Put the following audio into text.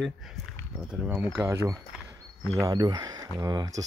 A tady vám ukážu vzadu, co.